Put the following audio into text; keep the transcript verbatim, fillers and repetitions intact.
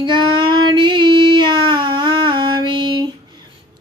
ગાડી આવી.